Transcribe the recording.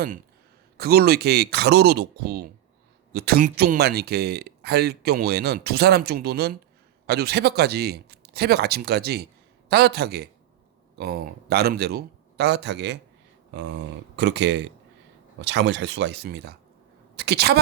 그걸로 이렇게 가로로 놓고 그 등 쪽만 이렇게 할 경우에는 두 사람 정도는 아주 새벽까지, 새벽 아침까지 따뜻하게 나름대로 따뜻하게 그렇게 잠을 잘 수가 있습니다. 특히.